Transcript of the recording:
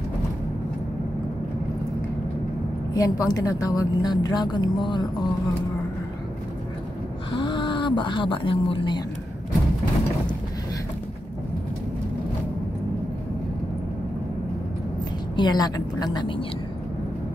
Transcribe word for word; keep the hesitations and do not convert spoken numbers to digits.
Yan po ang tinatawag na Dragon Mall or haba-haba ng mall na yan. Nilalakad po lang namin yan.